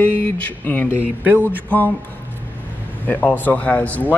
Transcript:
Gauge and a bilge pump. It also has